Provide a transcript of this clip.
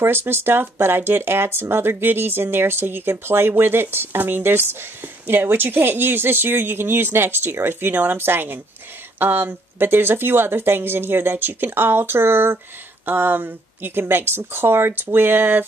Christmas stuff, but I did add some other goodies in there so you can play with it. I mean, there's, you know, what you can't use this year, you can use next year, if you know what I'm saying. But there's a few other things in here that you can alter. You can make some cards with.